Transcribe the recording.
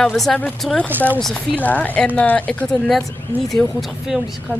Nou, we zijn weer terug bij onze villa en ik had het net niet heel goed gefilmd, dus ik ga